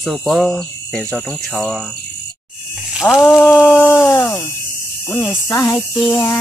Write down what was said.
Su bố để cho trong chầu. Ô, cũng như sao hay tiền.